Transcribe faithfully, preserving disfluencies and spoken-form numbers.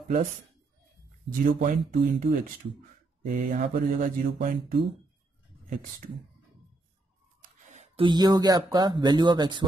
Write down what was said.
Plus zero point two into x two, यहाँ पर हो जाएगा zero point two x two. तो ये हो गया आपका value of x.